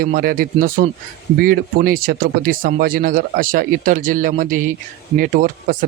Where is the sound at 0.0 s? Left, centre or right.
Right.